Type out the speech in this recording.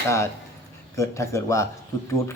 ถ้าเกิดว่าจุดๆ